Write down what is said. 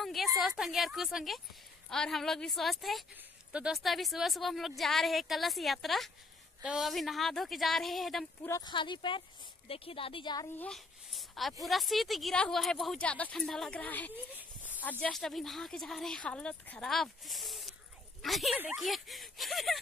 होंगे, स्वस्थ होंगे और खुश होंगे, और हम लोग भी स्वस्थ हैं। तो दोस्तों अभी सुबह सुबह हम लोग जा रहे हैं कलश यात्रा। तो अभी नहा धो के जा रहे हैं एकदम पूरा खाली पैर। देखिए दादी जा रही है और पूरा शीत गिरा हुआ है, बहुत ज्यादा ठंडा लग रहा है। और जस्ट अभी नहा के जा रहे हैं, हालत खराब। देखिए।